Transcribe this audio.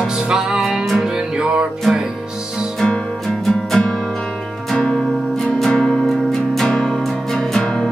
Found in your place.